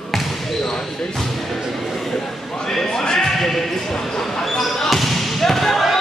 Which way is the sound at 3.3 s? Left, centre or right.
Centre.